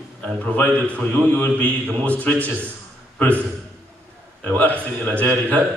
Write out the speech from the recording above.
And provided for you, you will be the most richest person. وأحسن إلى جارك.